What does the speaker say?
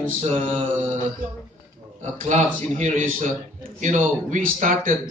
Clubs in here is, we started.